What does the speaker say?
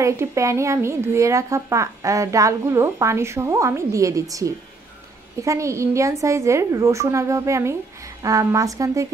একটি প্যানে আমি ধুয়ে রাখা ডালগুলো পানিসহ আমি দিয়ে দিচ্ছি। এখানে ইন্ডিয়ান সাইজের রসুন এভাবে আমি মাঝখান থেকে।